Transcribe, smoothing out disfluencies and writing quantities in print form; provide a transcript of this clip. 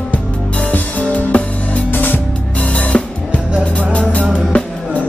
And the crowd don't remember.